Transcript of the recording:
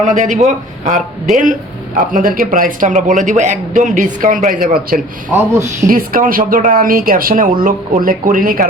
দিয়ে দিব, আর দেন আপনাদেরকে প্রাইসটা আমরা বলে দিব, একদম ডিসকাউন্ট প্রাইসে পাচ্ছেন। অবশ্যই। ডিসকাউন্ট শব্দটা আমি ক্যাপশনে উল্লেখ করিনি, কারণ।